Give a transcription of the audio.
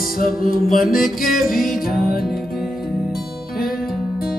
सब मन के भी जानेंगे।